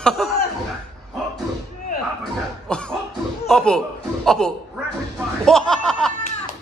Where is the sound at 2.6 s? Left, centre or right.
Centre.